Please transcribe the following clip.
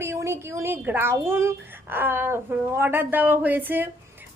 Unique unique ground order দেওয়া হয়েছে।